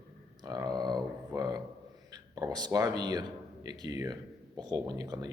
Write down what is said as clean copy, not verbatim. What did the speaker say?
В православії, які поховані.